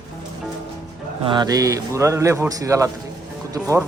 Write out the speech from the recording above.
আরে বুড়ার লে পড়ছি জ্বালাতে কত পর।